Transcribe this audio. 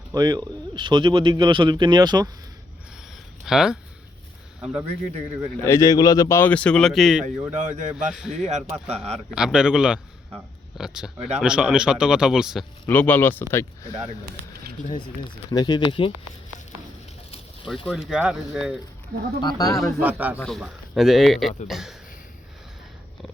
ওই সজীব ওদিক গেল, সজীবকে নিয়ে আসো। হ্যাঁ, আমরা বিক্রি টিক্রি করি না। এই যে এগুলো যে পাওয়া গেছে এগুলো কি? ভাই, ওটা ওই যে বাসি আর পাতা আর কিছু। আপনার এগুলা? হ্যাঁ। আচ্ছা, ওইটা আমার উনি সত্য কথা বলছে, লোক ভালো আছে তাই। এটা আরেকজন। দেখি দেখি। ওই কইলকে আর ওই যে পাতা আর পাতা আর শোভা। এই যে।